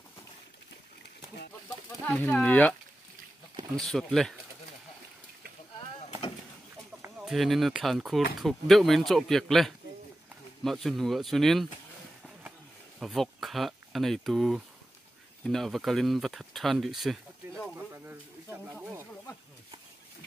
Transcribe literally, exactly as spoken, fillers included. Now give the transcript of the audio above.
Nihin ni ah an suat le. Thenin a thlan khur thuk deuh mai in cawh piak le mah cu hnu ah cunin a vok kha a neitu inn ah va kal in va that ṭhan rih si.